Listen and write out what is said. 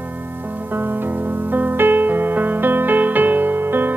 (no speech)